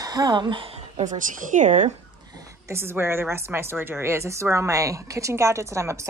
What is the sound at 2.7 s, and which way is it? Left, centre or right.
Speech, right.